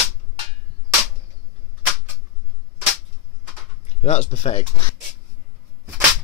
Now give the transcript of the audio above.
That's pathetic.